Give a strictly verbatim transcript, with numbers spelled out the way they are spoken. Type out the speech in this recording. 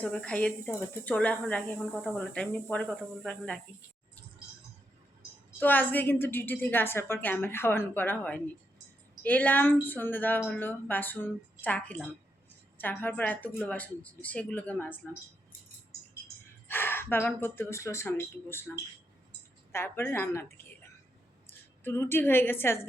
ওকে খাইয়ে দিতে হবে। তো চলো এখন রাখি, এখন কথা বলার টাইম নেই, পরে কথা বলবো, এখন রাখি। তো আজকে কিন্তু ডিউটি থেকে আসার পর ক্যামেরা অন করা হয়নি। এলাম, সন্ধে দেওয়া হলো, বাসন, চা খেলাম। চা খাওয়ার পর এতগুলো বাসন ছিল, সেগুলোকে মাজলাম। বাবান পড়তে বসলো, সামনে একটু বসলাম, তারপরে রান্নার দিকে এলাম। তো রুটি হয়ে গেছে আজকে।